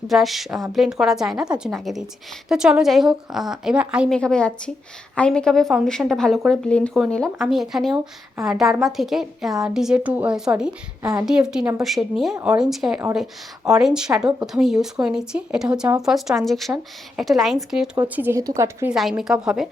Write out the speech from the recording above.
Brush blend করা যায় না, তার জন্য আগে দিয়েছি। তো চলো যাই হোক, এবার আই মেকআপে যাচ্ছি। আই মেকআপে ফাউন্ডেশনটা ভালো করে ব্লেন্ড করে নিলাম। আমি এখানেও ডার্মা থেকে DJ2 sorry DFD number shade নিয়ে orange shadow প্রথমে ইউজ করে নিচ্ছি। এটা হচ্ছে আমার ফার্স্ট ট্রানজেকশান। একটা লাইন্স ক্রিয়েট করছি, যেহেতু কাট crease eye makeup হবে।